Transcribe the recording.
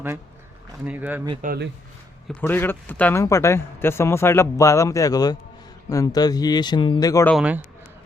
आहे आणि काय मी चालू हे पुढे इकडं तानंगपाट आहे, त्या समोर साईडला बारामती ॲग्रो आहे. नंतर ही शिंदे गोडाऊन आहे.